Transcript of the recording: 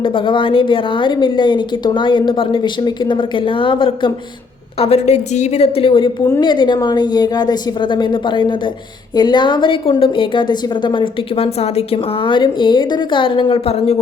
ഭഗവാനെ വേറെ ആരുമില്ല എനിക്ക് തുണ എന്ന് പറഞ്ഞ് വിഷമിക്കുന്നവർക്കെല്ലാവർക്കും അവരുടെ ജീവിതത്തിലെ ഒരു പുണ്യദിനമാണ് ഏകാദശി വ്രതം എന്ന് പറയുന്നത്. എല്ലാവരെ കൊണ്ടും ഏകാദശി വ്രതം അനുഷ്ഠിക്കുവാൻ സാധിക്കും. ആരും ഏതൊരു കാരണങ്ങൾ പറഞ്ഞു.